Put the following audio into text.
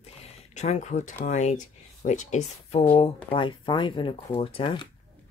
Tranquil Tide, which is 4 by 5 1/4.